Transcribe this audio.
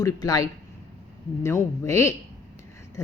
Replied, "No way. The